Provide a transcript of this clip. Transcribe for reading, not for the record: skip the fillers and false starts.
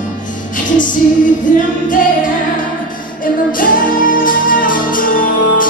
I can see them there in the pale.